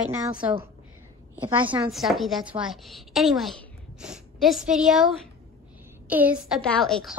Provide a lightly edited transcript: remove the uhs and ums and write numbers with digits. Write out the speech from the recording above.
Right now, so if I sound stuffy, that's why. Anyway, this video is about a